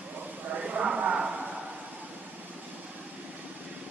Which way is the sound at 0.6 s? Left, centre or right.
Right.